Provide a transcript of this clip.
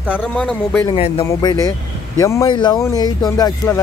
தரமான மொபைலுங்க இந்த mobile. Mi 11 8 வந்து ஆக்சுவலாக.